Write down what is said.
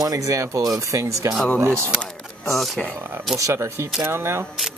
One example of things gone wrong. Of a misfire. Okay. So, we'll shut our heat down now.